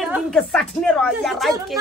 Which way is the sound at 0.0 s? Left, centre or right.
Centre.